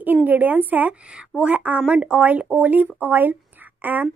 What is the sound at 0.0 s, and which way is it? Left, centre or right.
Speech, right.